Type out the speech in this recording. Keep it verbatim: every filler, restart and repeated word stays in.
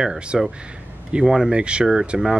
So you want to make sure to mount